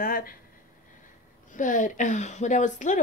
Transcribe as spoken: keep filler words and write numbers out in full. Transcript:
That. But uh, when I was little,